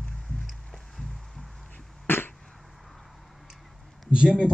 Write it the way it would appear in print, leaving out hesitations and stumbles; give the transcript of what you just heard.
Ziemię.